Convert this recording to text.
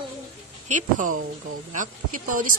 Hippo. Go back. Hippo. This